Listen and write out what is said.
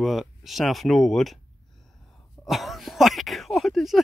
South Norwood. Oh my God, it's a